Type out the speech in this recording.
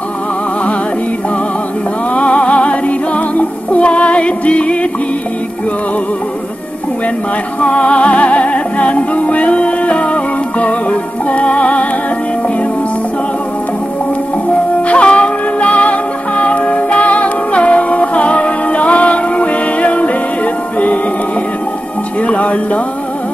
Arirang, Arirang, why did he go when my heart and the willow both wanted him so? How long, how long, oh, how long will it be till our love?